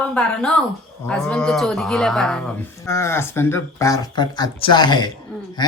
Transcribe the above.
പറണോ husband ചോദിക്കില്ല പറ. Husband perfect അച്ഛാ ഹേ.